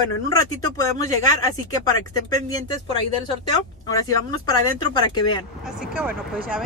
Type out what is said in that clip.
Bueno, en un ratito podemos llegar, así que para que estén pendientes por ahí del sorteo. Ahora sí, vámonos para adentro para que vean. Así que bueno, pues ya ven.